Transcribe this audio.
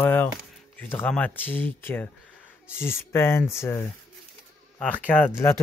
Du dramatique, suspense, arcade. Là.